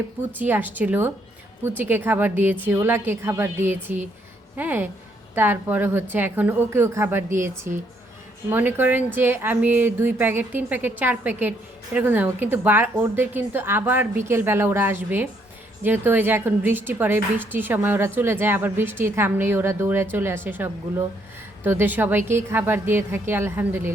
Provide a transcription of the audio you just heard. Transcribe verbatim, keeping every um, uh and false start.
পুচি আসছিল, পুচিকে খাবার দিয়েছি, ওলাকে খাবার দিয়েছি, হ্যাঁ, তারপরে হচ্ছে এখন ওকেও খাবার দিয়েছি। মনে করেন যে আমি দুই প্যাকেট, তিন প্যাকেট, চার প্যাকেট এরকম যাবো, কিন্তু বার ওদের কিন্তু আবার বিকেলবেলা ওরা আসবে। যেহেতু ওই যে এখন বৃষ্টি পড়ে, বৃষ্টির সময় ওরা চলে যায়, আবার বৃষ্টি থামলেই ওরা দৌড়ে চলে আসে সবগুলো। তো ওদের সবাইকেই খাবার দিয়ে থাকি আলহামদুলিল্লাহ।